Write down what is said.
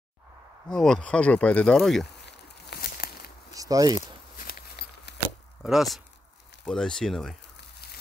Ну вот, хожу по этой дороге. Стоит. Раз, подосиновый.